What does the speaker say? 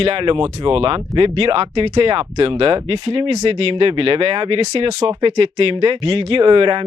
Bilgilerle motive olan ve bir aktivite yaptığımda, bir film izlediğimde bile veya birisiyle sohbet ettiğimde bilgi öğrenme.